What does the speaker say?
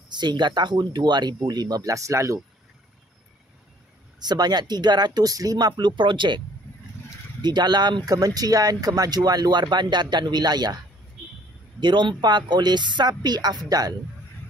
Sehingga tahun 2015 lalu. Sebanyak 350 projek di dalam Kementerian Kemajuan Luar Bandar dan Wilayah dirompak oleh Shafie Apdal.